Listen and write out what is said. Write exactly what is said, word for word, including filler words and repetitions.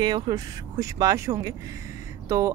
और खुश खुशबाश होंगे। तो।